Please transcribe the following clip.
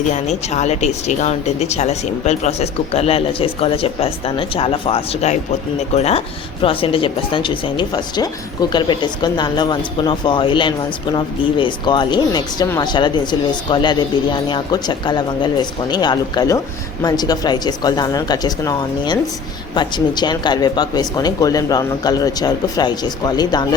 బిర్యానీ చాలా టేస్టీగా ఉంటుంది. చాలా సింపుల్ ప్రాసెస్. కుక్కర్లో ఎలా చేసుకోవాలో చెప్పేస్తాను. చాలా ఫాస్ట్గా అయిపోతుంది కూడా. ప్రాసెస్ ఏంటో చెప్పేస్తాను, చూసేయండి. ఫస్ట్ కుక్కర్ పెట్టేసుకొని దానిలో 1 spoon of oil and 1 spoon of ghee వేసుకోవాలి. నెక్స్ట్ మసాలా దినుసులు వేసుకోవాలి. అదే బిర్యానీ ఆకు, చెక్క, లవంగాలు వేసుకొని యాలుక్కలు మంచిగా ఫ్రై చేసుకోవాలి. దానిలో కట్ చేసుకున్న ఆనియన్స్, పచ్చిమిర్చి అండ్ కరివేపాకు వేసుకొని golden brown colour వచ్చే వరకు ఫ్రై చేసుకోవాలి. దానిలో